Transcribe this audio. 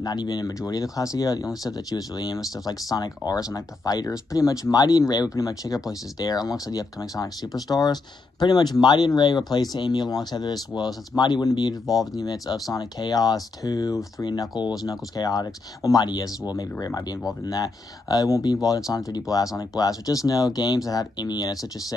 Not even in majority of the classic era. The only stuff that she was really in was stuff like Sonic R, Sonic the Fighters. Pretty much Mighty and Ray would pretty much take her places there alongside the upcoming Sonic Superstars. Pretty much Mighty and Ray replaced Amy alongside her as well, since Mighty wouldn't be involved in the events of Sonic Chaos 2, 3 Knuckles, Knuckles Chaotix. Well, Mighty is as well. Maybe Ray might be involved in that. It won't be involved in Sonic 3D Blast, Sonic Blast. But just know games that have Amy in it, such as